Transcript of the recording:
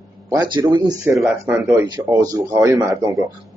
باید جلو این ثروتمندایی که آذوقه‌های مردم را.